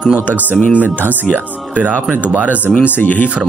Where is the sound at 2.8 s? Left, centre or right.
Left.